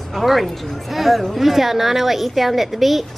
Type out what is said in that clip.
Oranges. Oh, okay. You tell Nana what you found at the beach?